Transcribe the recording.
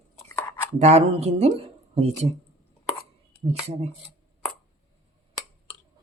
দারুণ কিন্তু হয়েছে মিক্সারে।